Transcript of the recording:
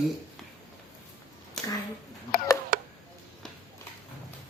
ไก่